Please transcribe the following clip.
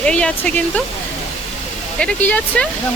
এই যাচ্ছে কিন্তু, এটা কি যাচ্ছে?